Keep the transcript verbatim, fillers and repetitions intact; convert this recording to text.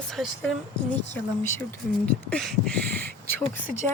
Saçlarım inek yalamışa döndü. Çok sıcak.